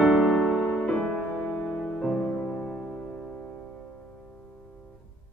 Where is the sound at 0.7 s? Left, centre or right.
Centre.